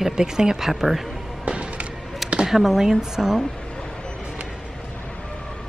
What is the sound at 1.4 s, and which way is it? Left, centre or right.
Music, right.